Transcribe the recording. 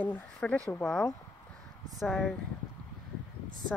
For a little while, so.